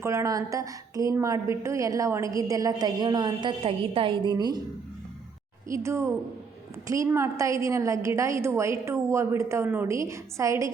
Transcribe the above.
ಕೊಳ್ಳೋಣ ಅಂತ ಕ್ಲೀನ್ ಮಾಡಿಬಿಟ್ಟು ಎಲ್ಲ ಒಣಗಿದ್ದೆಲ್ಲ ತೆಗಿಯೋಣ ಅಂತ ತೆಗಿತಾ ಇದ್ದೀನಿ. ಇದು ಕ್ಲೀನ್ ಮಾಡ್ತಾ ಇದ್ದೀನಲ್ಲ ಗಿಡ, ಇದು ವೈಟ್ ಹೂವು ಬಿಡ್ತಾವೆ ನೋಡಿ ಸೈಡಿಗೆ.